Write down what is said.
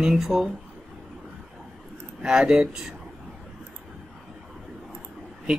Info, added.